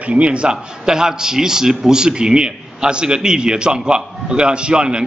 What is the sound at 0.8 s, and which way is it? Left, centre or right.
A man's voice, centre.